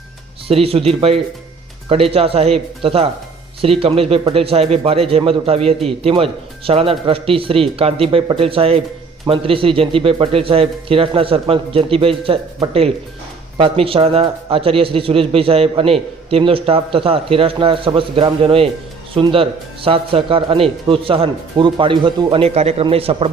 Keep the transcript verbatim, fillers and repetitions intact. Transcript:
શ્રી સુધીરભાઈ કડેચા સાહેબ તથા શ્રી કમલેશભાઈ પટેલ સાહેબે ભારે જહેમત ઉઠાવી હતી. તેમજ શાળાના ટ્રસ્ટી શ્રી કાંતિભાઈ પટેલ સાહેબ, મંત્રી શ્રી જયંતિભાઈ પટેલ સાહેબ, થેરાસણા સરપંચ જયંતિભાઈ સા- પટેલ, પ્રાથમિક શાળાના આચાર્ય શ્રી સુરેશભાઈ સાહેબ અને તેમનો સ્ટાફ તથા થેરાસણા સમસ્ત ગ્રામજનોએ સુંદર સાથ, સહકાર અને પ્રોત્સાહન પૂરું પાડ્યું હતું અને કાર્યક્રમને સફળ.